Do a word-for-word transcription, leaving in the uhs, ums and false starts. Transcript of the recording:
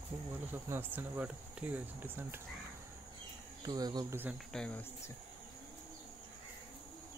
খুব ভালো স্বপ্ন আসছে না, বাট ঠিক আছে, dissent to above dissent time আসছে।